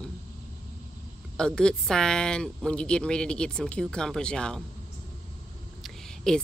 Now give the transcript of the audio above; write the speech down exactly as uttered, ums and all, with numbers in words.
A good sign when you're getting ready to get some cucumbers, y'all, is